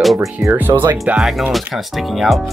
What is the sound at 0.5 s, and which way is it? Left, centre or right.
Speech, right.